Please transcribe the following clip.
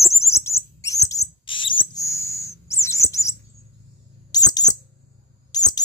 (no speech)